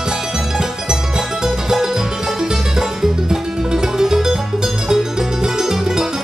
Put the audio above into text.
(no speech)